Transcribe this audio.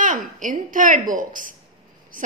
Come in third box.